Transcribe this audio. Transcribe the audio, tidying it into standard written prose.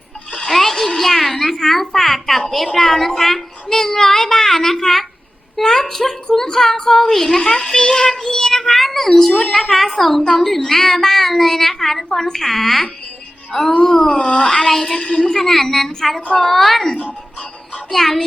และอีกอย่างนะคะฝากกับเว็บเรานะคะ 100 บาทนะคะ รับชุดคุ้มครองโควิดนะคะฟรีทันทีนะคะ1ชุดนะคะ ส่งตรงถึงหน้าบ้านเลยนะคะ ทุกคนค่ะ โอ้โหอะไรจะคุ้มขนาดนั้นคะทุกคน อย่าลืม